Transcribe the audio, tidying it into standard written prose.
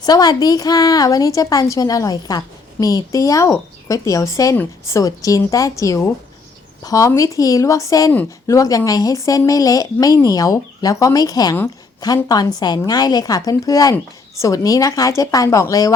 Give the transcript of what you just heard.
สวัสดีค่ะ วันนี้เจ๊ปานชวนอร่อยกับหมี่เตี้ยวก๋วยเตี๋ยวเส้น สูตรจีนแต้จิ๋ว พร้อมวิธีลวกเส้น ลวกยังไงให้เส้นไม่เละไม่เหนียว แล้วก็ไม่แข็งขั้นตอนแสนง่ายเลยค่ะเพื่อนๆ สูตรนี้นะคะเจ๊ปานบอกเลยว่า